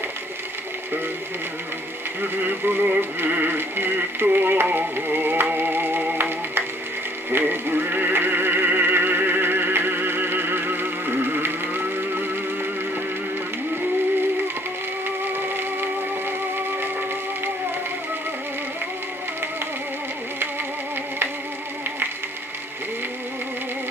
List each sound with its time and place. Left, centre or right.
2.3 s synthetic singing: right
6.1 s music: right
7.2 s synthetic singing: right
15.4 s music: right